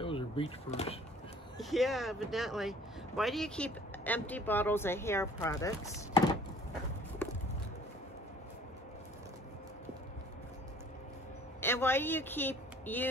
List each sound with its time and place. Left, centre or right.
0.0 s speech: centre
1.6 s speech: centre
11.6 s speech: centre